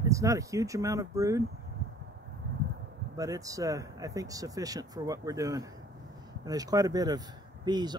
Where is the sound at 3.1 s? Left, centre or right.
Centre.